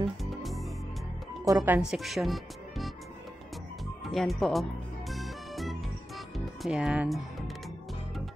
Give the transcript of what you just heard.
Kurukan section. Yan po oh. Yan.